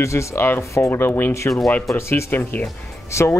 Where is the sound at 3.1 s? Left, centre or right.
Left.